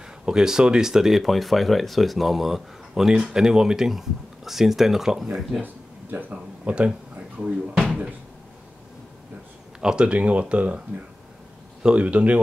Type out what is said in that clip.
Okay, so this is 38.5, right? So it's normal. Only any vomiting since 10 o'clock? Yeah, just now. What time? I told you, yes. Yes. After drinking water lah. Yeah. So if you don't drink